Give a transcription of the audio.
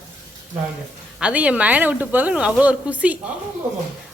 நாங்கள். அது என் மயனை விட்டு போகிறது அவ்வளோ ஒரு குஷி. ஆமாம் ஆமாம்.